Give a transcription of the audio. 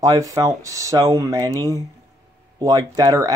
I've found so many, like, that are